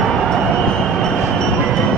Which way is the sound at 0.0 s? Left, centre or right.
Centre.